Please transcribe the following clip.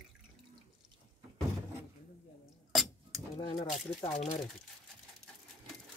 तुला आहे ना रात्री चावणार आहे.